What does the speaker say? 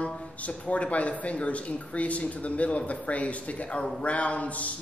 supported by the fingers, increasing to the middle of the phrase to get a round,